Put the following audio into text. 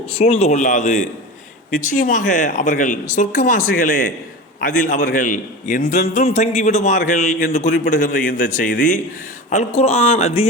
சூழ்ந்து கொள்ளாது. நிச்சயமாக அவர்கள் சொர்க்கவாசிகளே, அதில் அவர்கள் என்றென்றும் தங்கிவிடுவார்கள் என்று குறிப்பிடுகின்ற இந்த செய்தி அல் குர்ஆன்.